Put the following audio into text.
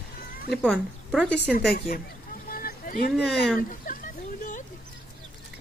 Λοιπόν, πρώτη συνταγή είναι.